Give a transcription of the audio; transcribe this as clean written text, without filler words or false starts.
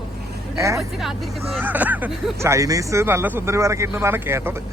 Chinese നല്ല സുന്ദരിമാരൊക്കെ ഉണ്ടെന്നാണ് കേട്ടത്.